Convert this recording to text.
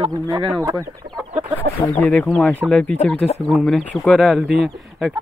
घूमेगा ना ऊपर। ये देखो माशाल्लाह पीछे पीछे से घूम रहे हैं, शुक्र है हल्दी हैं।